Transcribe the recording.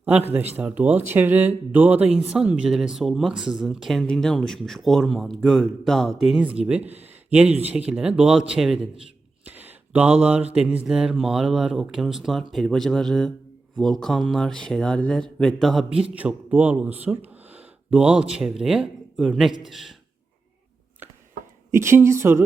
Arkadaşlar, doğal çevre doğada insan mücadelesi olmaksızın kendinden oluşmuş orman, göl, dağ, deniz gibi yeryüzü şekillerine doğal çevre denir. Dağlar, denizler, mağaralar, okyanuslar, peribacaları, volkanlar, şelaleler ve daha birçok doğal unsur doğal çevreye örnektir. İkinci soru.